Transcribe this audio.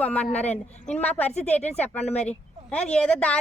పొమ్మంటున్నారండి. నేను మా పరిస్థితి ఏంటని చెప్పండి మరి. ఏదో దారి.